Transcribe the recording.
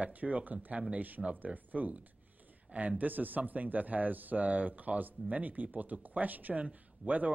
Bacterial contamination of their food. And this is something that has caused many people to question whether